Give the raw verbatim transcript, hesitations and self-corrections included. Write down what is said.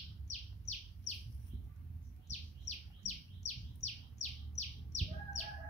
(no speech)